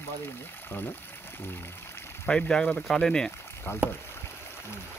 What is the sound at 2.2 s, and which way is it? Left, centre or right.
Speech, centre.